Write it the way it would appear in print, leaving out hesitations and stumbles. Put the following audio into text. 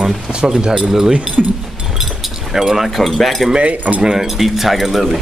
It's fucking Tiger Lily. And when I come back in May, I'm going to eat Tiger Lily.